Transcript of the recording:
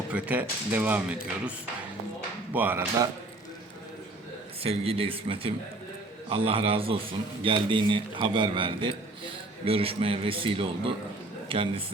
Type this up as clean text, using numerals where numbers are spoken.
Sohbete devam ediyoruz. Bu arada sevgili İsmet'im, Allah razı olsun, geldiğini haber verdi. Görüşmeye vesile oldu. Kendisi.